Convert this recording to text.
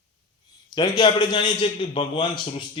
કારણ કે આપણે જાણીએ છીએ કે ભગવાન સૃષ્ટિ.